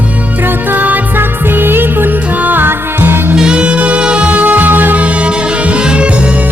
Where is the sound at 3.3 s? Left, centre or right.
Centre.